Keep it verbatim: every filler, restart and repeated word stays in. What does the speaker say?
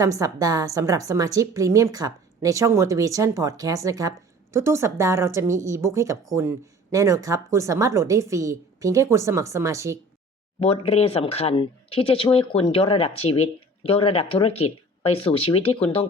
จำสัปดาห์สำหรับสมาชิก Premium Club ในช่อง Motivation Podcast นะครับ ทุกๆ สัปดาห์เราจะมีอีบุ๊กให้กับคุณ แน่นอนครับ คุณสามารถโหลดได้ฟรี เพียงแค่คุณสมัครสมาชิก บทเรียนสำคัญที่จะช่วยคุณยกระดับชีวิต ยกระดับธุรกิจไปสู่ชีวิตที่คุณต้อง